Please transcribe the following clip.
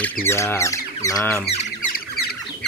Ini 2, 6.